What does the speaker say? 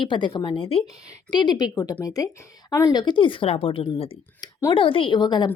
ఈ పథకం అనేది టీడీపీ కూటమి అయితే అమల్లోకి తీసుకురాబోతున్నది. మూడవది యువగళం.